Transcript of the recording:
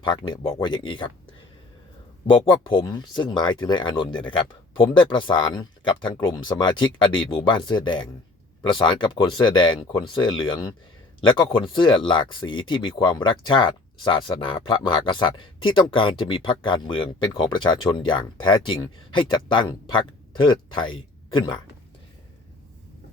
พรรคเนี่ยบอกว่าอย่างนี้ครับ บอกว่าผมซึ่งหมายถึงนายอานนท์เนี่ยนะครับ ผมได้ประสานกับทางกลุ่มสมาชิกอดีตหมู่บ้านเสื้อแดง ประสานกับคนเสื้อแดง คนเสื้อเหลือง และก็คนเสื้อหลากสีที่มีความรักชาติ ศาสนาพระมหากษัตริย์ ที่ต้องการจะมีพรรคการเมืองเป็นของประชาชนอย่างแท้จริง ให้จัดตั้งพรรคเทิดไทยขึ้นมา